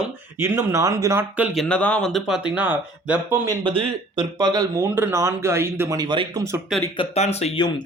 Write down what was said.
இன்னும் 4 நாட்கள் என்னதான் வந்து பார்த்தீங்கன்னா வெப்பம் என்பது பிற்பகல் 3, 4, 5 மணி வரைக்கும் சுட்டரிக்கத்தான் செய்யும்.